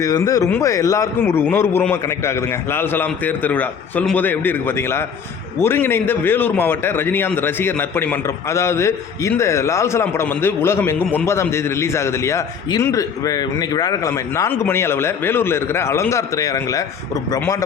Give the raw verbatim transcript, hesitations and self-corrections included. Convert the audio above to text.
இது வந்து ரொம்ப எல்லாருக்கும் ஒரு உணர்வுபூர்வமாக கனெக்ட் ஆகுதுங்க. லால் சலாம் தேர் திருவிழா சொல்லும்போதே எப்படி இருக்குது பார்த்தீங்களா? ஒருங்கிணைந்த வேலூர் மாவட்ட ரஜினிகாந்த் ரசிகர் நற்பணி மன்றம். அதாவது இந்த லால் சலாம் படம் வந்து உலகம் எங்கும் ஒன்பதாம் தேதி ரிலீஸ் ஆகுது இல்லையா? இன்று வே- இன்னைக்கு வியாழக்கிழமை நான்கு மணி அளவில் வேலூரில் இருக்கிற அலங்கார் திரையரங்கில் ஒரு பிரம்மாண்ட.